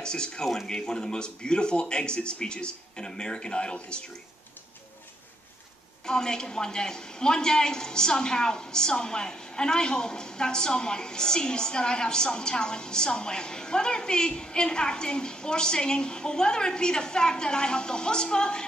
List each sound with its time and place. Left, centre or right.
0.0 s a woman's voice: centre
6.0 s a woman's voice: centre